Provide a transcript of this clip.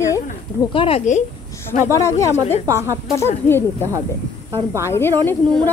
ঢোকার আগেই সবার আগে আমাদের পা হাত পাটা ধুয়ে নিতে হবে, কারণ বাইরের অনেক নোংরা।